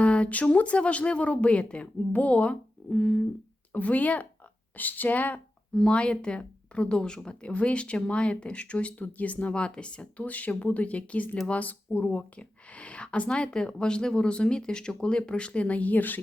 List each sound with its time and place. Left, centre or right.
0.0 s speech: left
5.7 s speech: left